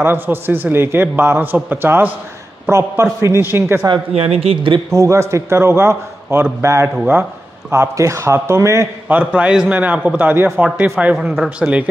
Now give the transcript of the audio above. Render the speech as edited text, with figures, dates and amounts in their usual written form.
1180 से लेके 1250 proper finishing के साथ, यानी कि ग्रिप होगा, स्टिकर होगा और बैट होगा आपके हाथों में। और प्राइस मैंने आपको बता दिया 4500 से लेके।